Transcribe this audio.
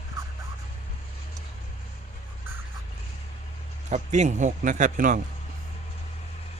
ครับวิ่ง6นะครับพี่น้อง